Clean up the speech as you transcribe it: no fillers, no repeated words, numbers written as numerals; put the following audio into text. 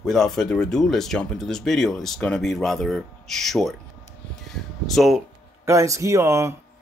Without further ado, let's jump into this video. It's gonna be rather short. So guys, here are